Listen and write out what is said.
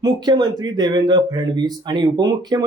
मुख्यमंत्री देवेंद्र फडणवीस आणि उपमुख्यमंत्री.